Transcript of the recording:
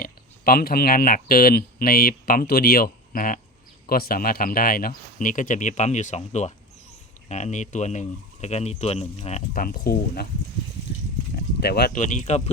ปั๊มทำงานหนักเกินในปั๊มตัวเดียวนะฮะก็สามารถทำได้เนาะอันนี้ก็จะมีปั๊มอยู่ 2 ตัว นะอันนี้ตัวหนึ่งแล้วก็นี่ตัวหนึ่งนะฮะปั๊มคู่นะ แต่ว่าตัวนี้ก็